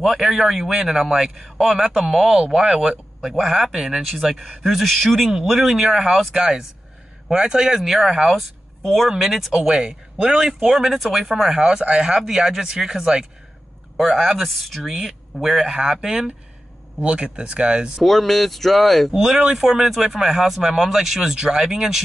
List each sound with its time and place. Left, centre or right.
0.2 s speech: centre
3.3 s speech: centre
3.7 s speech: centre
4.8 s speech: centre
5.5 s speech: centre
13.9 s speech: centre
17.0 s speech: right
18.0 s speech: centre
19.1 s speech: centre